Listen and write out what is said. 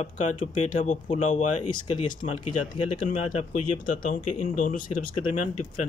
आपका जो पेट है वो फूला हुआ है, इसके लिए इस्तेमाल की जाती है। लेकिन मैं आज आपको ये बताता हूँ कि इन दोनों सिरप्स के दरमियान डिफरेंस।